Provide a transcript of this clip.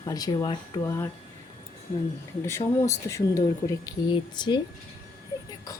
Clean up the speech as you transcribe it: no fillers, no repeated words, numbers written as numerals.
বালিশের ওয়ার টোয়ার এগুলো সমস্ত সুন্দর করে কেচে, এই দেখো।